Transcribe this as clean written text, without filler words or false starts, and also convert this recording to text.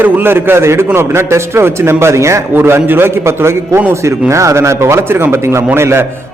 உள்ள இருக்கு, அதை எடுக்கணும் அப்படின்னா டெஸ்டரை வச்சு நம்பாதீங்க. ஒரு 5 ரூபாய்க்கு 10 ரூபாய்க்கு கோன் ஊசி இருக்குங்க. அதை நான் இப்போ வளைச்சிருக்கேன் பார்த்தீங்களா முனையில.